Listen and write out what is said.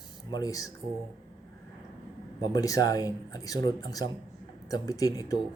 Umalis o babalisahin at isunod ang sambitin ito.